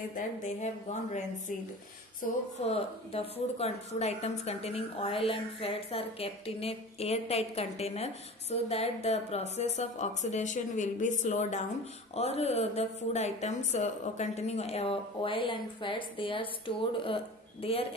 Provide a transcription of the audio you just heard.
That they have gone rancid. So for the food items containing oil and fats are kept in a airtight container so that the process of oxidation will be slowed down, or the food items containing oil and fats, they are stored, they are